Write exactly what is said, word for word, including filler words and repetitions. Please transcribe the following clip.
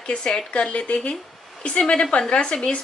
के सेट कर लेते हैं। इसे मैंने पंद्रह से बीस।